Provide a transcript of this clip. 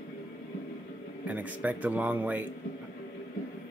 And expect a long wait.